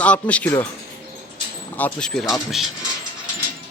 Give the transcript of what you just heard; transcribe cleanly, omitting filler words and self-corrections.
60 kilo. 61, 60.